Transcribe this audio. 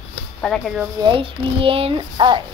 Para que lo veáis bien.